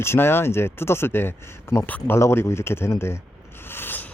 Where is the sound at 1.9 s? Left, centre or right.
Centre.